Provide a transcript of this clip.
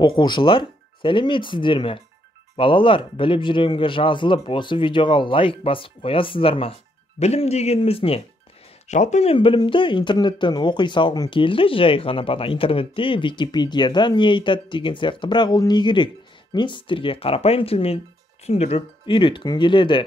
Оқушылар, сәлеметсіздер ме? Балалар, біліп жүремге жазылып, осы видеоға лайк басып қоясыздар ма? Білім дегеніміз не? Жалпы мен білімді интернеттен оқи салғым келді, жай ғана бана интернетте, Википедияда не айтады деген сияқты, бірақ ол не керек? Мен сіздерге қарапайым тілмен түсіндіріп үйреткім келеді.